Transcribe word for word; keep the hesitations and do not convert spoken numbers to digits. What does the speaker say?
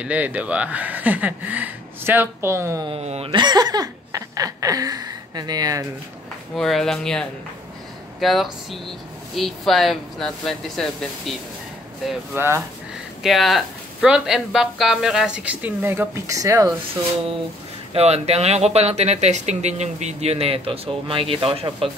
Di ba? Cellphone. Ano yan? Mura lang yan. Galaxy A five na twenty seventeen. Diba? Kaya, front and back camera sixteen megapixel. So, yun. Ngayon ko palang tinetesting din yung video nito. So, makikita ko siya pag